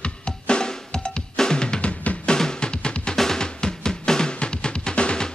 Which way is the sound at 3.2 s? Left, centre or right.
Centre.